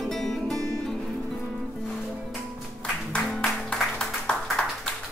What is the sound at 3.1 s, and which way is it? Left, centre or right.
Music, centre.